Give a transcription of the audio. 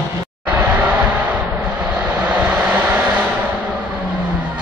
(no speech)